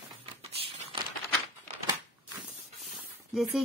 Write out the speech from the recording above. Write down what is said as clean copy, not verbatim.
जैसे।